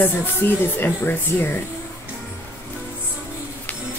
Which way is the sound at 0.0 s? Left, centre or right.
Left.